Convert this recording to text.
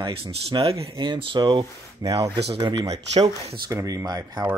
Nice and snug. And so now this is going to be my choke. This is going to be my power.